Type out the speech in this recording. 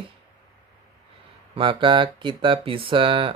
maka kita bisa